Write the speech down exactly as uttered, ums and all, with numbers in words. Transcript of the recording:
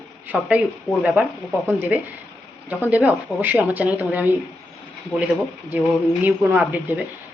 সবটাই ওর ব্যাপার, ও কখন দেবে, যখন দেবে অবশ্যই আমার চ্যানেলে তোমাদের আমি বলে দেবো যে ও নিউ কোনো আপডেট দেবে।